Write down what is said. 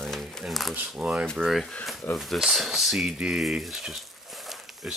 My endless library of this CD is just.